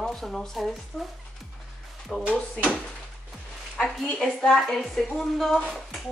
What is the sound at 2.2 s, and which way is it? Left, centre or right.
Speech, centre.